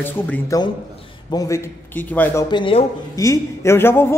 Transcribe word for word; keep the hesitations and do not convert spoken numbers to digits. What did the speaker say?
Descobrir. Então, vamos ver o que, que, que vai dar o pneu. E eu já vou